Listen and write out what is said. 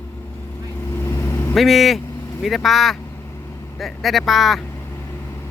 ไม่มี มีแต่ปลา ได้แต่ปลา